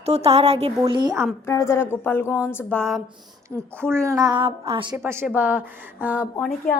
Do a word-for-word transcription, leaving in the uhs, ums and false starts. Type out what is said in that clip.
তো তার আগে বলি, আপনারা যারা গোপালগঞ্জ বা খুলনা আশেপাশে বা অনেকে।